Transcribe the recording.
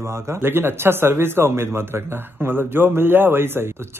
वहाँ का, लेकिन अच्छा सर्विस का उम्मीद मत रखना, मतलब जो मिल जाए वही सही। तो।